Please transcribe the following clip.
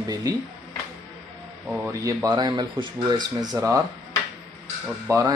बेली, और ये 12 ml खुशबू है इसमें ज़रार, और 12